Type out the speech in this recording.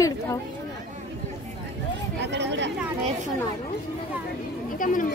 అక్కడ కూడా వేస్తున్నారు. ఇంకా మనం.